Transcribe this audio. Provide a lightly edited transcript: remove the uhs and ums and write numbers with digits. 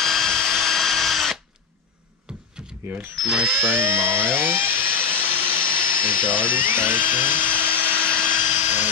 Here's my friend Miles. He's already typing.